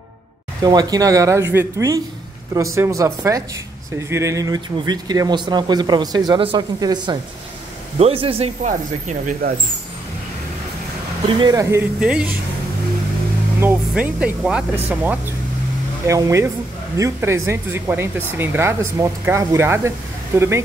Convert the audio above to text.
Estamos aqui na garagem V-Twin, trouxemos a Fat. Vocês viram ele no último vídeo, queria mostrar uma coisa pra vocês. Olha só que interessante. Dois exemplares aqui, na verdade. Primeira Heritage 94, essa moto. É um Evo, 1340 cilindradas, moto carburada. Tudo bem?